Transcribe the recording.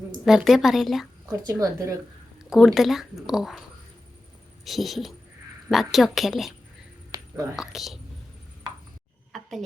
വെറുതെ പറയില്ല. കുറച്ച് മധുരം. കൂടുതലാ? ഓ, he he. ബാക്കിയൊക്കെ അല്ലേ? ഓക്കെ. അപ്പം.